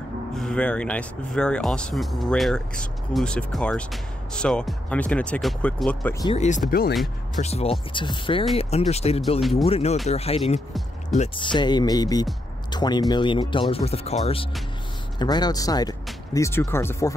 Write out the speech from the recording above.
Very nice, very awesome, rare, exclusive cars. So I'm just gonna take a quick look, but here is the building. First of all, it's a very understated building. You wouldn't know that they're hiding, let's say maybe $20 million worth of cars. And right outside, these two cars, the 4.